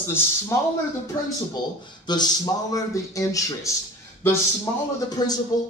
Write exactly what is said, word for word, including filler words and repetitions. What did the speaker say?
The smaller the principal, the smaller the interest. The smaller the principal,